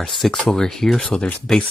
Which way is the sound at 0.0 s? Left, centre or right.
Centre.